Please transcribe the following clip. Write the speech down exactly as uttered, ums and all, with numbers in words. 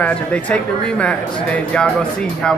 If they take the rematch, then y'all gonna see how.